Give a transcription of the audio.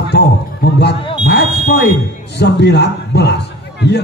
Membuat match point 19. Iya.